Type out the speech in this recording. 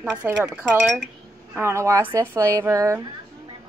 Not flavor, but color. I don't know why I said flavor.